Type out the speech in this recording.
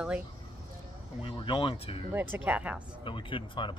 Really? We were going to. We went to Cathouse. But we couldn't find a